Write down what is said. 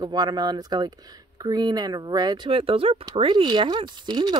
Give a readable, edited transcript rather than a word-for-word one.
Watermelon. It's got like green and red to it. Those are pretty. I haven't seen those.